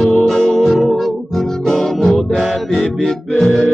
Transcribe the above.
Como deve viver.